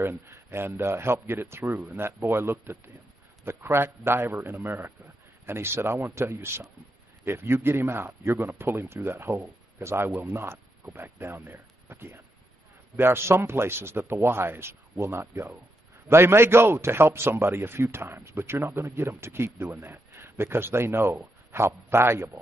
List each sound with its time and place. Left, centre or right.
0.0 s a man's voice: right